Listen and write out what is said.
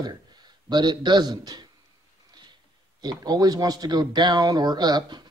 But it doesn't. It always wants to go down or up.